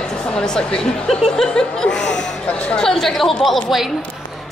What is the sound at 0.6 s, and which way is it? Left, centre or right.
A woman's voice, left.